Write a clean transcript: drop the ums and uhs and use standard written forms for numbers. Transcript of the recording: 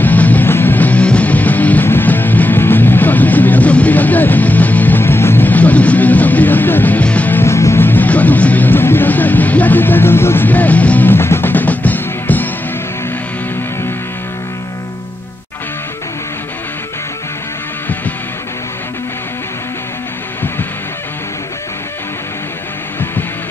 (no speech)